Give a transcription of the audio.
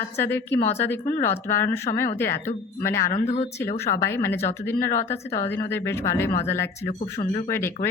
বাচ্চাদের কি মজা দেখুন, রথ বানানোর সময় ওদের এত মানে আনন্দ হচ্ছিল সবাই, মানে যতদিন না রথ আছে ততদিন ওদের বেশ ভালোই মজা লাগছিল। খুব সুন্দর করে ডেকোরেট।